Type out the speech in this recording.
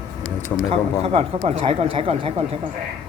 เราชมไปพร้อมๆ เข้าก่อนเข้าก่อนใช้ก่อนใช้ก่อนใช้ก่อนใช้ก่อน